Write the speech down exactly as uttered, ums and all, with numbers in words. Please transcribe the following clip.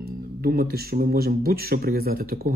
Думати, що ми можемо будь-що прив'язати, такого.